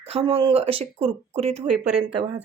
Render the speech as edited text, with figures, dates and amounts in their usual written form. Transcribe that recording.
खमंग अशी कुरकुरीत होईपर्यंत.